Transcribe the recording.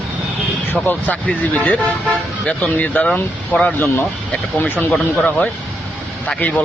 সকল চাকরিজীবীদের বেতন নির্ধারণ করার জন্য একটা কমিশন গঠন করা হয়, তাকেই বলা।